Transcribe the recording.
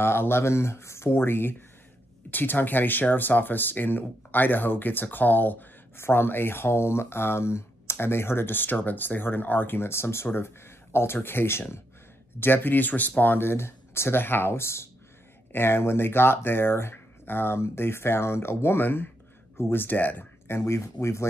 11:40, Teton County Sheriff's Office in Idaho gets a call from a home, and they heard a disturbance. They heard an argument, some sort of altercation. Deputies responded to the house, and when they got there, they found a woman who was dead. And we've